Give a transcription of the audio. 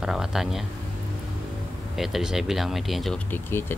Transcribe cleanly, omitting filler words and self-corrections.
Perawatannya. Kayak tadi saya bilang, medianya cukup sedikit.